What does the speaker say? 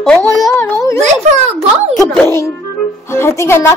Oh my god, oh my god. Leave her alone. Kabang! I think I knocked.